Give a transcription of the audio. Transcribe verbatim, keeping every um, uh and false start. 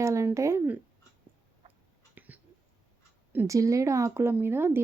చేయాలంటే జిల్లేడు ఆకుల మీద.